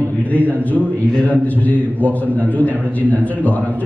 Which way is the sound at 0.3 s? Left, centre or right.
Left.